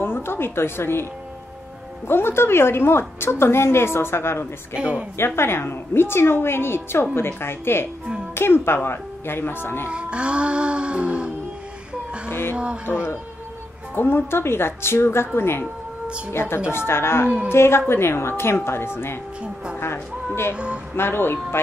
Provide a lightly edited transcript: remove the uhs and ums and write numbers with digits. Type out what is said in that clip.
ゴム跳びと一緒に、ゴム跳びよりもちょっと年齢層下がるんですけど、やっぱり道の上にチョークで書いて、ケンパはやりましたね。ゴム跳びが中学年やったとしたら、低学年はケンパですね。ケンパ。はい。で、丸をいっぱい。